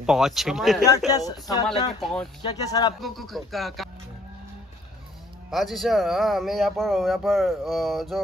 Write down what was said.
पहुंच। क्या सामान लेके पहुंच। क्या क्या सर आपको? हाँ जी सर, हाँ, मैं यहाँ पर जो।